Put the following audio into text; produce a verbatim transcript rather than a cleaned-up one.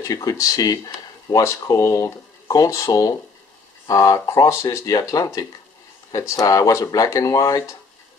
You could see was called Consul uh, Crosses the Atlantic. It uh, was a black and white.